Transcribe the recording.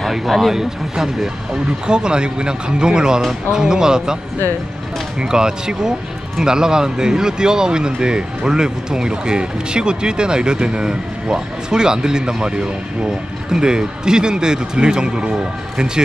아, 이거 아예 창피한데. 아, 루크학은 아니고 그냥 감동받았다? 네. 그러니까 치고 공 날아가는데 일로 뛰어가고 있는데 원래 보통 이렇게 치고 뛸 때나 이럴 때는 뭐 소리가 안 들린단 말이에요. 뭐 근데 뛰는데도 들릴 정도로 벤치에.